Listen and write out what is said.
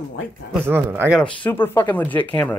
Listen, listen. I got a super fucking legit camera.